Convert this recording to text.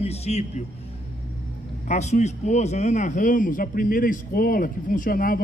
Município. A sua esposa, Ana Ramos, a primeira escola que funcionava.